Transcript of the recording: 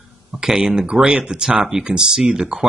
Okay, in the gray at the top, you can see the